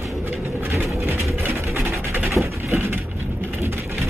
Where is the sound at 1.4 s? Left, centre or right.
Right.